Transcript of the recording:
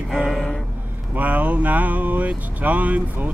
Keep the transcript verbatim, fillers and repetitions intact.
Her. Well, now it's time for